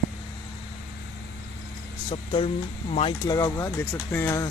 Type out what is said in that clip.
सब तरफ माइक लगा हुआ है, देख सकते हैं।